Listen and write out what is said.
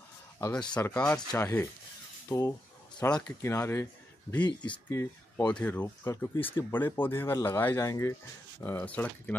अगर सरकार चाहे तो सड़क के किनारे भी इसके पौधे रोप कर, क्योंकि इसके बड़े पौधे अगर लगाए जाएंगे सड़क के किनारे।